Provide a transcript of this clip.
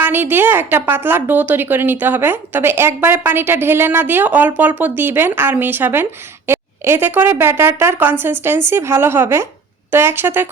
পানি দিয়ে একটা পাতলা ডো তৈরি করে নিতে হবে। তবে একবারে পানিটা ঢেলে না দিয়ে অল্প অল্প দিবেন আর মেশাবেন, এতে করে ব্যাটারটার কনসিস্টেন্সি ভালো হবে। তো একসাথে।